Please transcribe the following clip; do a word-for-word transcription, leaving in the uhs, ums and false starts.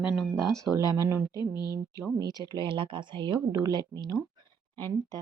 Lemon ఉందా? So lemon ఉంటే మీ ఇంట్లో మీ చెట్లో ఎలా కాసాయో do let me know. And.